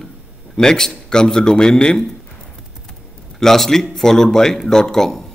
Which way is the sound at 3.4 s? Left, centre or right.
Centre.